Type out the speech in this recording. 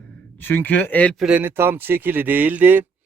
Çünkü el freni tam çekili değildi.